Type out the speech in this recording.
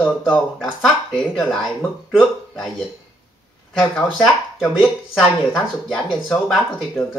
Toronto đã phát triển trở lại mức trước đại dịch. Theo khảo sát cho biết, sau nhiều tháng sụt giảm doanh số bán của thị trường.